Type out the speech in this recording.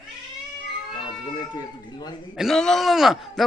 না না না না।